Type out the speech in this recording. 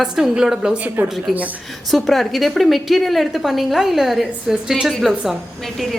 First உங்களோட blouse போட்டிருக்கீங்க. சூப்பராக இருக்குது. இது எப்படி மெட்டீரியல் எடுத்து பண்ணீங்களா இல்லை ஸ்டிச்சஸ் ப்ளவுஸா? மெட்டீரியல்.